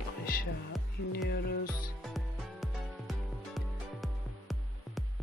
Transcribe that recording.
Aşağı iniyoruz.